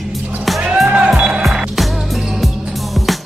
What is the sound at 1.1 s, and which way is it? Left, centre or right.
Music, centre.